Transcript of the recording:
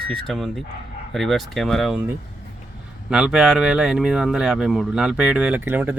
System ఉంది, reverse camera ఉంది. 46,853, 47,000 kilometre.